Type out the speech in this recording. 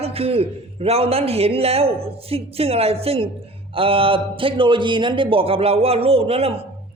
ก็คือเรานั้นเห็นแล้วซึ่งอะไรซึ่ง เทคโนโลยีนั้นได้บอกกับเราว่าโลกนั้นน่ะ